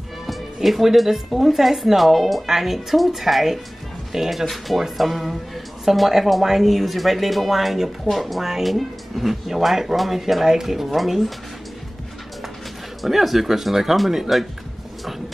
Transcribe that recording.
If we do the spoon test now and it's too tight, then you just pour some whatever wine you use, your red label wine, your port wine, your white rum if you like it, rummy. Let me ask you a question. Like, how many, like,